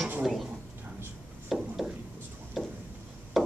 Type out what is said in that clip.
Rule. Times 400 equals 20, right?